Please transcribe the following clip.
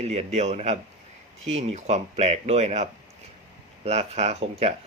เหรียญเดียวนะครับ ที่มีความแปลกด้วยนะครับ ราคาคงจะ